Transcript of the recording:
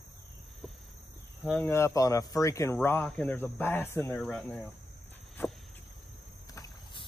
Hung up on a freaking rock, and there's a bass in there right now.